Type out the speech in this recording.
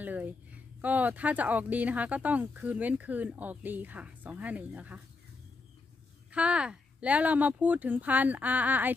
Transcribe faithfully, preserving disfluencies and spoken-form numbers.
เลย ก็ถ้าจะออกดีนะคะ ก็ต้องคืนเว้นคืนออกดีค่ะ สองห้าหนึ่ง นะคะ ค่ะ แล้วเรามาพูดถึงพันธุ์ อาร์ อาร์ ไอ